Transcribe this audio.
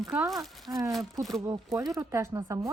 Пудрового кольору, теж на замочок.